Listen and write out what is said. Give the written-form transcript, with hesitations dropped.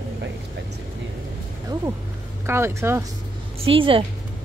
Very expensive, isn't it? Oh, garlic sauce. Caesar.